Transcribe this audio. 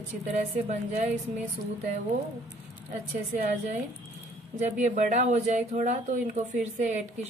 अच्छी तरह से बन जाए, इसमें सूत है वो अच्छे से आ जाए। जब ये बड़ा हो जाए थोड़ा तो इनको फिर से 8 की।